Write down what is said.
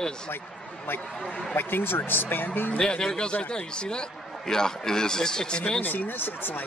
Like things are expanding. Yeah, there it goes right there. You see that? Yeah, it is. It's expanding. And have you seen this? It's like.